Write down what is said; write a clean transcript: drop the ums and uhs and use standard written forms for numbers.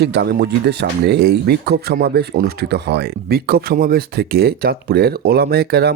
জামে মসজিদের সামনে এই বিক্ষোভ সমাবেশ অনুষ্ঠিত হয়। বিক্ষোভ সমাবেশ থেকে চাঁদপুরের ওলামায়ে কেরাম।